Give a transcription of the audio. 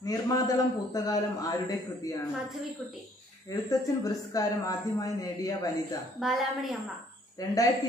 നീർമാതളം പൂത്തകാലം ആരുടെ കൃതിയാണ്? മാധവിക്കുട്ടി. എഴുത്തച്ഛൻ പുരസ്കാരം ആദ്യമായി നേടിയ വനിത? ബാലാമണി അമ്മ. 2000.